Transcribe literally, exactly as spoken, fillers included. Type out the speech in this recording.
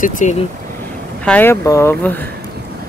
Sitting high above.